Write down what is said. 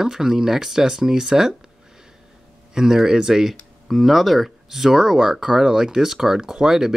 From the next Destiny set. And there is another Zoroark card. I like this card quite a bit.